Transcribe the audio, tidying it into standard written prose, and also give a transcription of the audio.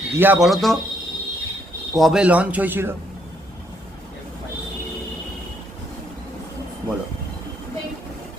দিয়া, বলো তো কবে লঞ্চ হয়েছিল? বলো।